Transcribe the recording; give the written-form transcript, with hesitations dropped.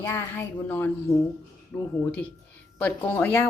หญ้าให้ดูนอนหู ดูหูดิเปิดกรงเอาหญ้า